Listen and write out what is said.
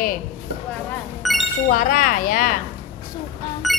Suara. Suara ya. Suka.